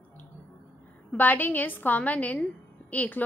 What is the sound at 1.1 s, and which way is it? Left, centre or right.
A woman's voice, left.